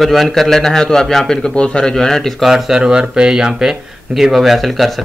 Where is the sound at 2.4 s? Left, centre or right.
Centre.